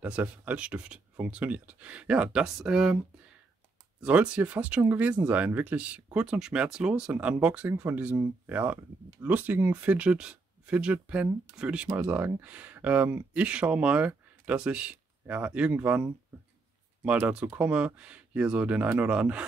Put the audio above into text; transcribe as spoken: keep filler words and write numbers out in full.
Dass er als Stift funktioniert. Ja, das äh, soll es hier fast schon gewesen sein. Wirklich kurz und schmerzlos, ein Unboxing von diesem, ja, lustigen Fidget, Fidget Pen, würde ich mal sagen. Ähm, ich schaue mal, dass ich ja irgendwann mal dazu komme, hier so den einen oder